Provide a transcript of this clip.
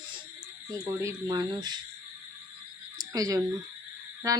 গরিব মানুষ, এই জন্য।